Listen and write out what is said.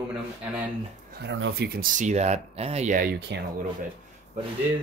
Aluminum, and then I don't know if you can see that. Yeah, you can a little bit, but it is.